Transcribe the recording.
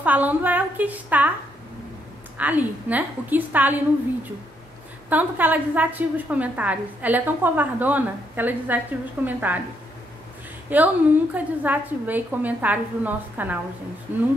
Falando é o que está ali, né? O que está ali no vídeo. Tanto que ela desativa os comentários. Ela é tão covardona que ela desativa os comentários. Eu nunca desativei comentários do nosso canal, gente.